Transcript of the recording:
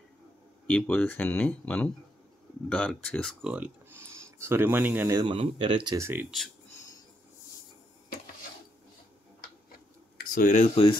ఈ పొజిషన్ని మనం డార్క్ చేసుకోవాలి. సో రిమైనింగ్ అనేది మనం ఎరేజ్ చేసేయచ్చు. So erase position.